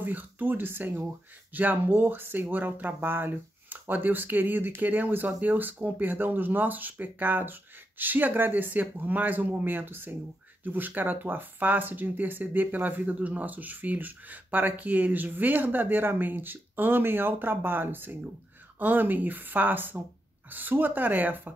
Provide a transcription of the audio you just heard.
Virtude, Senhor, de amor, Senhor, ao trabalho. Ó Deus querido, e queremos, ó Deus, com o perdão dos nossos pecados, te agradecer por mais um momento, Senhor, de buscar a tua face, de interceder pela vida dos nossos filhos, para que eles verdadeiramente amem ao trabalho, Senhor. Amem e façam a sua tarefa.